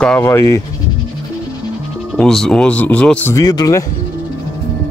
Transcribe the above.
Aí os outros vidros, né?